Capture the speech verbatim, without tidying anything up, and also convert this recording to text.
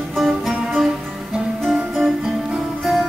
(no speech)